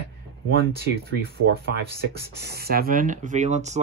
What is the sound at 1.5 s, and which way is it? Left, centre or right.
Speech, right.